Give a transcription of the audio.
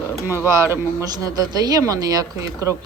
Ми варимо, ми ж не додаємо ніякої крупи.